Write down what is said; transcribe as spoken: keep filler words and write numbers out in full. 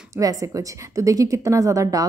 वैसे कुछ। तो देखिए कितना ज़्यादा डार्क।